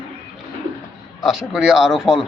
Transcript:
আশা করি আরও ফল।